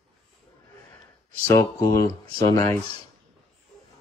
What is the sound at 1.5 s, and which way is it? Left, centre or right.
Speech, centre.